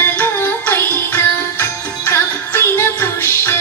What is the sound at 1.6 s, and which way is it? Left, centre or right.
Music, left.